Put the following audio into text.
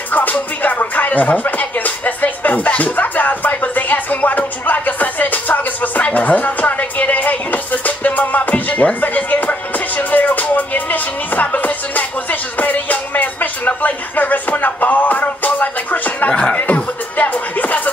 Coughing, we got bronchitis, watch for Ekins. That snake spell backwards. I dodge vipers. They asking why don't you like us? I said targets for snipers. And I'm trying to get ahead. You just a victim of my vision. What? But just gave repetition, lyrical ammunition. These composition acquisitions made a young man's mission. Of late, nervous when I ball. I don't fall like the Christian. I get out with the devil. He's got some.